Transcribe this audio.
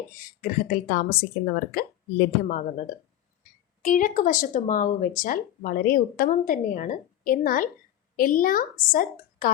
ഗൃഹത്തിൽ താമസിക്കുന്നവർക്ക് ലഭ്യമാകുന്നത്. കിഴക്ക് വശത്ത് മാവ് വെച്ചാൽ വളരെ ഉത്തമം തന്നെയാണ്. എന്നാൽ എല്ലാ സത്